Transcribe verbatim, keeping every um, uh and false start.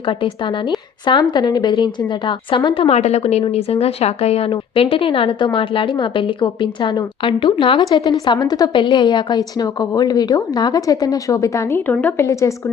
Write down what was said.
కట్టేస్తానని Sam తనని బెదిరించిందట. సమంత మాటలకు నేను నిజంగా షాక్ అయ్యాను. వెంటనే నాన్నతో మాట్లాడి మా పెళ్లికి ఒప్పించాను అంటూ నాగ చైతన్య సమంతతో పెళ్లి అయ్యాక ఇచ్చిన ఒక ఓల్డ్ వీడియో నాగ చైతన్య శోభితాని రెండో పెళ్లి చేసుకున్న.